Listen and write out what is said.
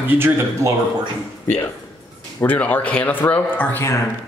You drew the lower portion. Yeah. We're doing an Arcana throw? Arcana.